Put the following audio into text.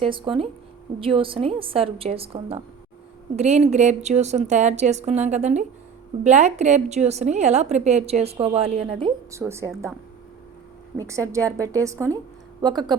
చేసుకొని జ్యూస్ని సర్వ్ చేసుకుందాం. గ్రీన్ గ్రేప్ జ్యూస్ని తయారు చేసుకున్నాం కదండి. బ్లాక్ గ్రేప్ జ్యూస్ని ఎలా ప్రిపేర్ చేసుకోవాలి అనేది చూసేద్దాం. మిక్సర్ జార్ పెట్టేసుకొని ఒక కప్పు.